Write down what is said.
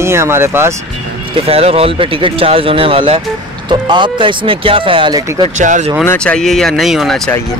नहीं है हमारे पास कि फेरर हॉल पे टिकट चार्ज होने वाला है, तो आपका इसमें क्या ख्याल है, टिकट चार्ज होना चाहिए या नहीं होना चाहिए?